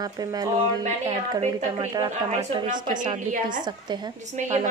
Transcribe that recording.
यहाँ पे मैं लूँगी, और मैंने यहाँ पे ऐड करूँगी टमाटर। आप तकरीबन 250 ग्राम टमाटर इसके साथ भी पनीर लिया है, पीस सकते हैं। जिसमें ये। पालक।